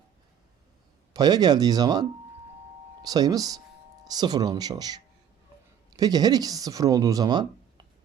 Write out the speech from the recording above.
Paya geldiği zaman sayımız 0 olmuş olur. Peki her ikisi 0 olduğu zaman?